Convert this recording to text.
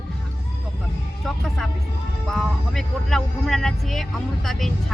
ચોક્કસ ચોક્કસ આપીશ. અમે કોટડા ઉગમણાના છીએ, અમૃતાબેન.